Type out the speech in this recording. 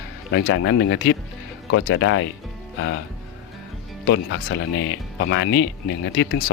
หลังจากนั้น 1 อาทิตย์ก็จะได้ ต้นผักสะระแหน่ประมาณนี้ 1 อาทิตย์ถึง